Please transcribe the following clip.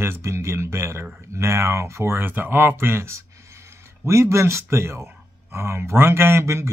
Has been getting better. Now, for as the offense, we've been stale. Run game been good.